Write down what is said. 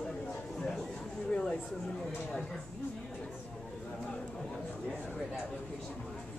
You realize so many of them are like, we don't know where that location was.